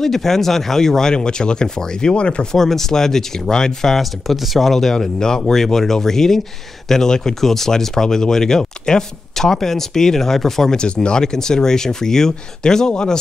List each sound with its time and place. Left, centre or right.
0.0 s speech: centre
1.1 s speech: left
2.5 s speech: centre
4.0 s speech: centre; by 13.2 s left